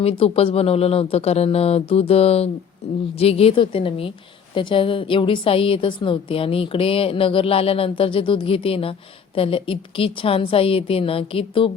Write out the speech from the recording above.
मी तूपच बनवलं नव्हतं, कारण दूध जे घेत होते ना मी, त्याच्या एवढी साई येतच नव्हती. आणि इकडे नगरला आल्यानंतर जे दूध घेते ना, त्याला इतकी छान साई येते ना की तूप.